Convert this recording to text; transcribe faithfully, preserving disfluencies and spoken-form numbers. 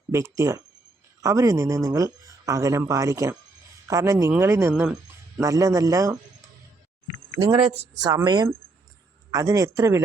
വ്യക്തികൾ, അവരിൽ നിന്ന് നിങ്ങൾ അകലം പാലിക്കണം. കാരണം നിങ്ങളിൽ നിന്നും നല്ല നല്ല നിങ്ങളുടെ സമയം അതിനെത്ര വില.